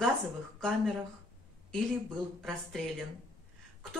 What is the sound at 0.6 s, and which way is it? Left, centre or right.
Speech, centre.